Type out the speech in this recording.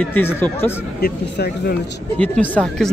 709 78 03. 78.